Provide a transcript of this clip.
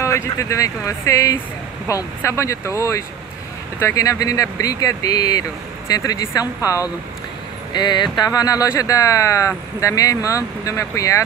Hoje, tudo bem com vocês? Bom, sabe onde eu tô hoje? Eu tô aqui na Avenida Brigadeiro, centro de São Paulo. Eu tava na loja da minha irmã, do meu cunhado.